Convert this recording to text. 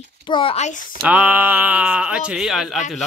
Bro, I swear. Actually, I do love.